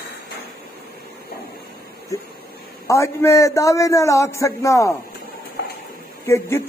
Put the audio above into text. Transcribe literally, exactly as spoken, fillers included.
اج میں دعوے نال آکھ سکنا کہ۔